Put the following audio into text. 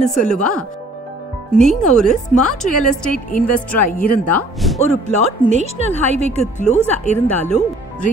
சொல்லுவா. நீங்க ஒரு smart real estate இன்வெஸ்டரா இருந்தா ஒரு பிளாட் நேஷனல் ஹைவேக்கு க்ளோஸா இருந்தாலும்.